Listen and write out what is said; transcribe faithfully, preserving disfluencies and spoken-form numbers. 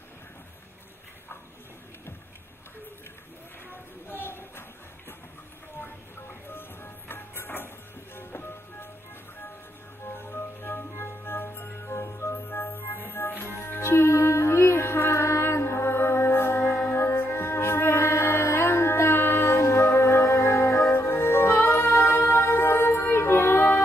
Cicha noc, święta noc, pokój.